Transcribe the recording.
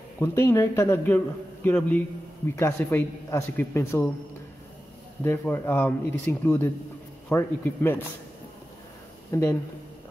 Container can arguably be classified as equipment, so therefore it is included for equipments. And then